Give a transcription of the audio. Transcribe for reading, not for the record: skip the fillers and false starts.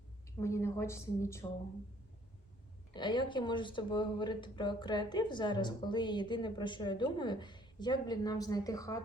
Мені не хочеться нічого. А як я можу з тобою говорити про креатив зараз, коли єдине, про що я думаю, як, блін, нам знайти хату?